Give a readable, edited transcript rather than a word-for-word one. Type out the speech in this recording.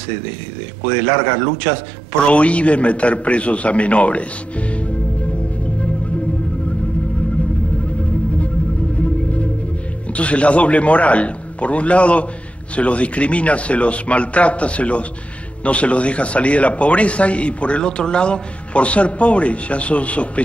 Después de largas luchas, prohíbe meter presos a menores. Entonces la doble moral, por un lado se los discrimina, se los maltrata, no se los deja salir de la pobreza y por el otro lado, por ser pobres ya son sospechosos.